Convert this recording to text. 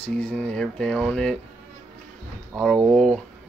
Seasoning, everything on it. All the oil.